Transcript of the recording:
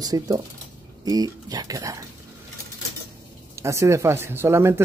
Y ya quedaron. Así de fácil. Solamente.